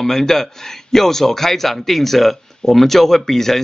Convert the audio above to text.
们的右手开掌定则，我们就会比成。